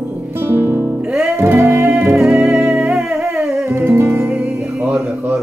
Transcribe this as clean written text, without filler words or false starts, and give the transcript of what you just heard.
Mejor, mejor.